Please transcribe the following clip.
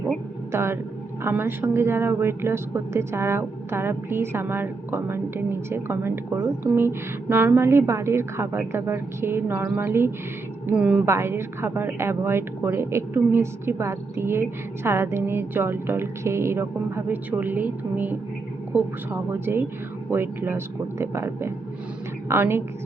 তার আমার সঙ্গে যারা ওয়েট লস করতে চাও, তারা প্লিজ আমার কমেন্টের নিচে কমেন্ট করো। তুমি নর্মালি বাড়ির খাবার দাবার খেয়ে, নর্মালি বাইরের খাবার অ্যাভয়েড করে, একটু মিষ্টি বাদ দিয়ে, সারাদিনে জল টল খেয়ে এরকমভাবে চললেই তুমি খুব সহজেই ওয়েট লস করতে পারবে। অনেক।